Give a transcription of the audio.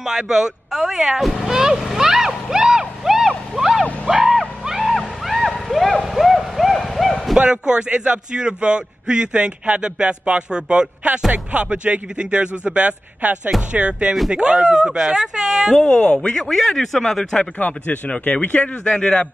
My boat. Oh yeah. But of course, it's up to you to vote who you think had the best boxboard boat. Hashtag Papa Jake if you think theirs was the best. Hashtag ShareFam if you think ours was the best. Share Fam. Whoa, whoa, whoa. We gotta do some other type of competition, okay? We can't just end it at